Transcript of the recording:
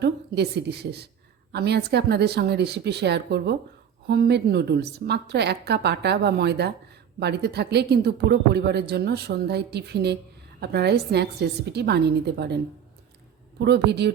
To Desi Dishes. আমি আজকে আপনাদের সঙ্গে রেসিপি শেয়ার করব হোমমেড নুডলস। মাত্র 1 কাপ আটা বা ময়দা বাড়িতে থাকলেই কিন্তু পুরো পরিবারের জন্য সন্ধ্যায় টিফিনে আপনারা এই স্ন্যাক্স রেসিপিটি বানিয়ে নিতে পারেন। পুরো ভিডিও।